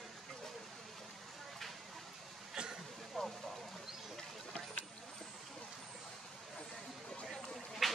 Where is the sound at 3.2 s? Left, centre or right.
Centre.